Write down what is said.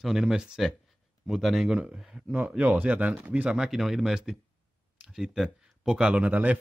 Se on ilmeisesti se. Mutta niin kuin, no joo, sieltä Visa Mäkinen on ilmeisesti sitten pokaillut näitä.